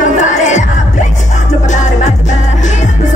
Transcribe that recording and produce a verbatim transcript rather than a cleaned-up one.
Non fare la bitch, non parlare mai di me. Non.